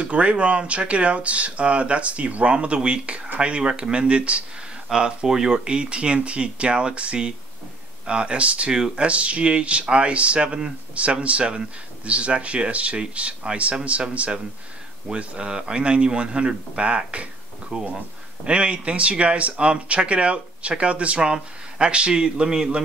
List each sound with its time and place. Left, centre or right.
0.0 s speech: right
4.9 s speech: centre
8.7 s speech: centre
9.0 s speech: right